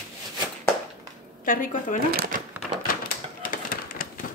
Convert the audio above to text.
Está rico esto, ¿verdad?